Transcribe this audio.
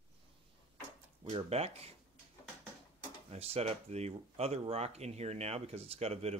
We are back. I've set up the other rock in here now because it's got a bit of